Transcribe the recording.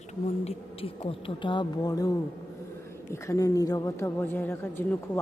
মন্দিরটি কতটা বড়, এখানে নীরবতা বজায় রাখার জন্য খুব।